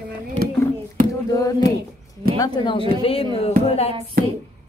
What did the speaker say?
Tout donné. Maintenant je vais me relaxer.